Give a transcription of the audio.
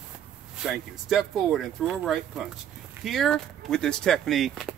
Thank you. Step forward and throw a right punch. Here, with this technique,